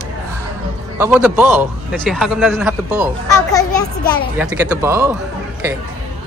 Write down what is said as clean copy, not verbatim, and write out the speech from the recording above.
What about the bow? Let's see, how come doesn't have the bow? Oh, because we have to get it. You have to get the bow? Okay.